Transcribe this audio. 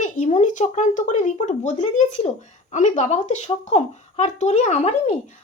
ইমনই চক্রান্ত করে রিপোর্ট বদলে দিয়েছিল। আমি বাবা হতে সক্ষম, আর তোরই আমারই মেয়ে।